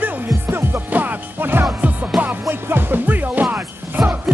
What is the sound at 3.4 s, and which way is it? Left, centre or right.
Music, centre.